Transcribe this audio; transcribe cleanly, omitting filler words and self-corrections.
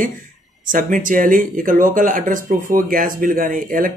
Submit చేయాలి. ఇక local address proof, gas bill కానీ.